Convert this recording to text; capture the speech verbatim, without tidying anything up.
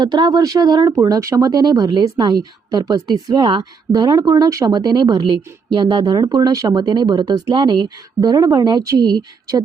सतरा वर्ष धरण पूर्ण क्षमतेने भरलेच नाही, तर पस्तीस वेळा धरण पूर्ण क्षमतेने भरले. यंदा धरण पूर्ण क्षमतेने भरत असल्याने धरण भरण्याचीही.